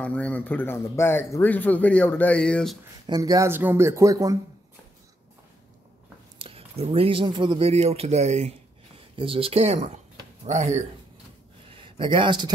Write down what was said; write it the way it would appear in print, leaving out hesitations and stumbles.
Rim and put it on the back. The reason for the video today is, and guys, it's going to be a quick one. The reason for the video today is this camera right here. Now guys, to